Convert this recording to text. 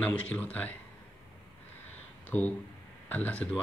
मुश्किल होता है। तो अल्लाह से दुआ।